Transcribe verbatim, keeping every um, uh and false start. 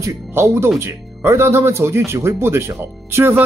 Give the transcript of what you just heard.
惧，毫无斗志。而当他们走进指挥部的时候，却发。